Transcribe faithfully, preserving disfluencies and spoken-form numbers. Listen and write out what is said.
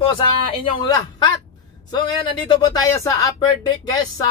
Po sa inyong lahat. So ngayon nandito po tayo sa upper deck guys, sa